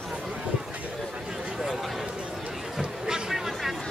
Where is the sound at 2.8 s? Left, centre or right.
Centre.